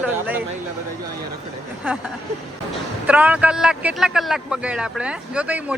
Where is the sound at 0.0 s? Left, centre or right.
Centre.